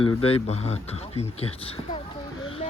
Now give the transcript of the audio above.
Людей багато, пінкець.